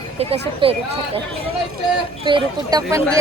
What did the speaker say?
ते कसे पेरू खातात. पेरू कुठं पण.